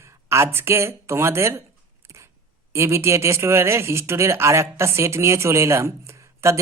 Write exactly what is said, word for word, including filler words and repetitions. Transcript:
আজকে তোমাদের ABTA test পেপারের হিস্টোরির আর একটা সেট নিয়ে চলে এলাম। তা।